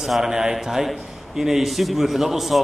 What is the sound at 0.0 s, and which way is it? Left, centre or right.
A man's voice, centre.